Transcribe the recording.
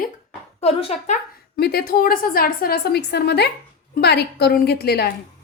करू शकता. मी ते थोडंसं जाडसर असं मिक्सरमध्ये बारीक करून घेतलेलं आहे.